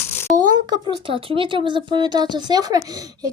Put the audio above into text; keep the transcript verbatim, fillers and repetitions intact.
Головоломка проста. Тобі треба запам'ятати цифри,